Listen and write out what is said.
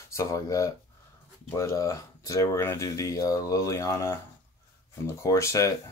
Stuff like that. But today we're going to do the Liliana from the core set.